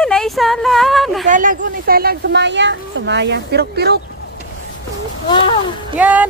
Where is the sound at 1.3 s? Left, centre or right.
Right.